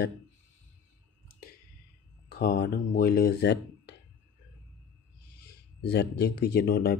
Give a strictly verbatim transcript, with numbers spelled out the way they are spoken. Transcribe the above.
ខនឹងមួយលើ z z យើងគឺជំនួសដោយ។